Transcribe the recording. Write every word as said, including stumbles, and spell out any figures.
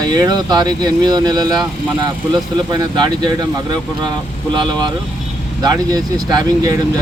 ఏడవ తారీఖు ఎనిమిదో నెలల మన కులస్తుల పైన దాడి చేయడం, అగ్ర కుల- కులాల వారు దాడి చేసి స్టాబింగ్ చేయడం.